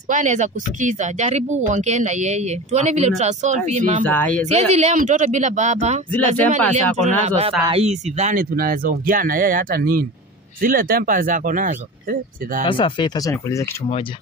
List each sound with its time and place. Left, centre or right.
0.1 s speech: right
4.0 s speech: centre
4.5 s speech: right
12.6 s speech: left